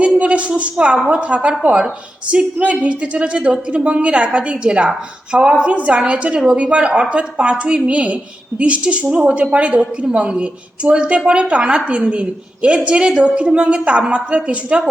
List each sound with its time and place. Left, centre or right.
0.0 s a woman's voice: right